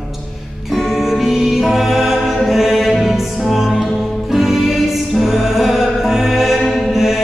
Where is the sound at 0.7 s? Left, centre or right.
Centre.